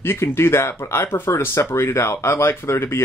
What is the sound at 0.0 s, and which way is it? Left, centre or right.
Speech, left.